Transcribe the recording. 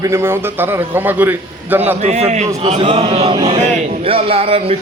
বিনিময়ে তারারে ক্ষমা গরি জান্নাতুল ফেরদৌস নসিব। এ আল্লাহ, আঁরার মৃত্যু।